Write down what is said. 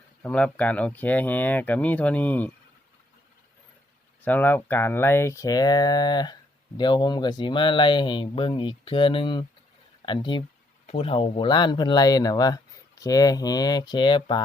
สำหรับการเอาแขแหก็มีเท่านี้ สำหรับการไล่แข เดี๋ยวผมก็สิมาไล่ให้เบิ่งอีกเทื่อหนึ่ง อันที่ผู้เฒ่าโบราณเพิ่นไล่น่ะว่า แขแห แขปลา